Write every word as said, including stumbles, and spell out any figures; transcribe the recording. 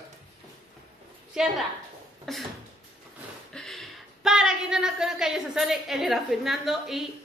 Cierra. Para quien no nos conozca, yo soy Sole, él era Fernando y